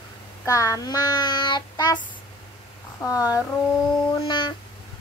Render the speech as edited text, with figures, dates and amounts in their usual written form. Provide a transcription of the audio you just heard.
Kama taskharuna.